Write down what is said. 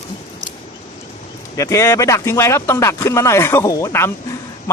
เดี๋ยวเทไปดักทิ้งไว้ครับ ต้องดักขึ้นมาหน่อย โอ้โหน้ำ